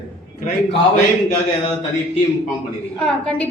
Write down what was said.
கிரைம்காக ஏதாவது தனி team form பண்ணிருக்கீங்க? கண்டிப்பாக.